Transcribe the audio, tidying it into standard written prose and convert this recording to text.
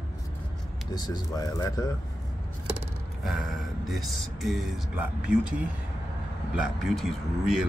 This is Violetta, and this is Black Beauty. Black Beauty is really